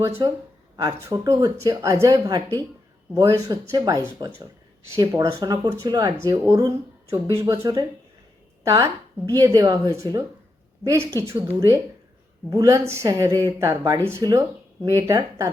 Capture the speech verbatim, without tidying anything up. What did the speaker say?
বছর, আর ছোট হচ্ছে অজয় ভাটি, বয়স হচ্ছে বাইশ বছর। সে পড়াশোনা করছিল। আর যে অরুণ চব্বিশ বছরের, তার বিয়ে দেওয়া হয়েছিল বেশ কিছু দূরে, বুলন্দ শহরে তার বাড়ি ছিল মেয়েটার। তার।